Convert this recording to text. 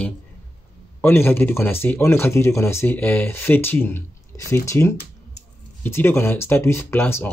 On your calculator, you're gonna say 13. 13. It's either gonna start with plus or